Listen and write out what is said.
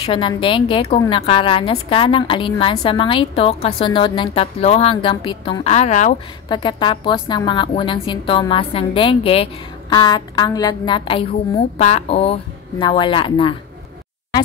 Ng dengue kung nakaranas ka ng alinman sa mga ito kasunod ng 3 hanggang 7 araw pagkatapos ng mga unang sintomas ng dengue at ang lagnat ay humupa o nawala na.